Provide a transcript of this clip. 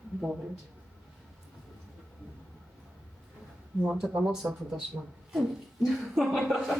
Dobra. No, taka mocna ta taśma.